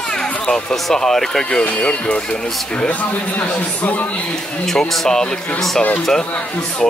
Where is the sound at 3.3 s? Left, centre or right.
Left.